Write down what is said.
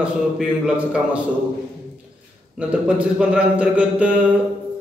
असो, PM ब्लॉकचं काम असो, नंतर 25-15 अंतर्गत.